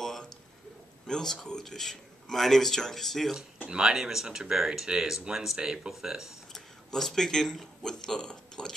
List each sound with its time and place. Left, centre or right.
0.0 s a sound: centre
1.0 s a man's voice: centre
3.6 s speech: centre
6.5 s speech: centre